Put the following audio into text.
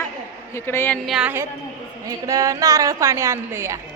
इकडे यांनी आहेत, इकडं नारळ पाणी आणलं या.